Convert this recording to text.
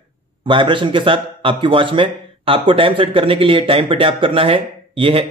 Vibration के साथ आपकी वॉच में। आपको टाइम सेट करने के लिए टाइम पे टैप करना है। ये है।